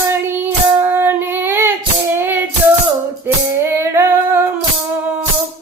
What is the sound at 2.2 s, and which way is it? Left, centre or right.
Music, right.